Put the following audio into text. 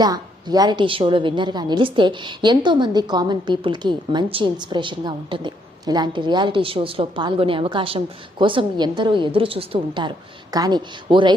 ఇలా రియాలిటీ షోలో విన్నర్గా నిలిస్తే ఎంతోమంది కామన్ పీపుల్కి మంచి ఇన్స్పిరేషన్గా ఉంటుంది. ఇలాంటి రియాలిటీ షోస్లో పాల్గొనే అవకాశం కోసం ఎందరో ఎదురు చూస్తూ ఉంటారు. కానీ ఓ